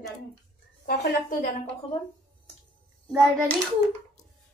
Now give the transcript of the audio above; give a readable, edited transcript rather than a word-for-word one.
জানি কখন লাগতো জানা, কখন বল। দাঁড়া লিখু।